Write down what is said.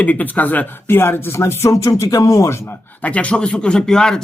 Підказує піаритись на всьому, чому тільки можна. Так якщо ви, суки, вже піаритесь,